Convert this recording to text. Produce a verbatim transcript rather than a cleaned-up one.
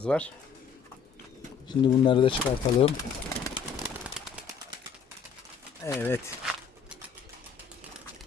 Var. Şimdi bunları da çıkartalım. Evet.